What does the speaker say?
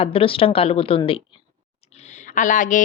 అదృష్టం కలుగుతుంది. అలాగే.